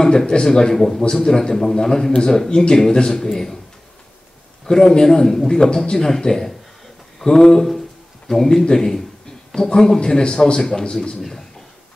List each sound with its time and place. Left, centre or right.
0.0 s speech: left
4.6 s speech: left
5.9 s speech: centre
11.1 s speech: centre